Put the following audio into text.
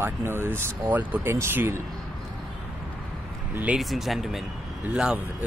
Partner's all potential. Ladies and gentlemen, love